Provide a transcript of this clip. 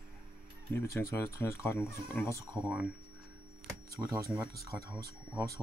Ne, beziehungsweise drin ist gerade ein Wasserkocher an. 2000 Watt ist gerade Haushoch.